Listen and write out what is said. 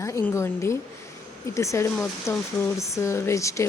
ఇంగోండి ఇటు సైడ్ మొత్తం fruits, vegetables.